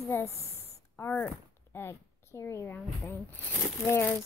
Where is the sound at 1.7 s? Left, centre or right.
Left.